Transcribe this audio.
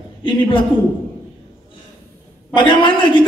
Ini berlaku. Bagaimana kita